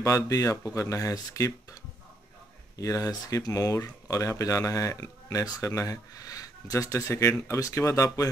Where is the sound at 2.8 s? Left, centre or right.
Left.